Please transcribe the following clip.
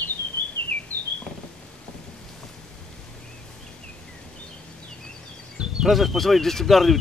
Prezes w postępowaniu dyscyplinarnym.